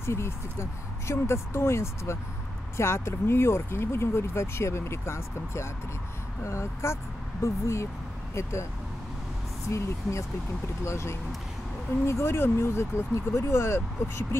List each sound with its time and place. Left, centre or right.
0.0 s speech: left
9.7 s speech: left